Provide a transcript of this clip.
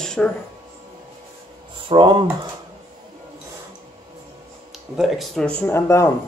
From the extrusion and down.